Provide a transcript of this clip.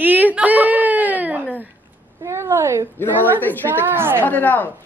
Ethan! Fairlife. You know how they treat the cows? Cut it out.